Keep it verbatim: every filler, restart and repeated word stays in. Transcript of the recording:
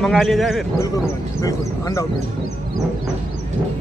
मंगा लिया जाए फिर? बिल्कुल बिल्कुल, अनडाउटेडली।